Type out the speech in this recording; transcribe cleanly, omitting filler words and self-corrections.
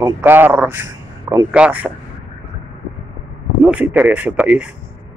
Con carros, con casa. No se interesa el país.